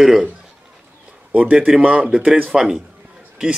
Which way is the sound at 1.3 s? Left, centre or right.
Right.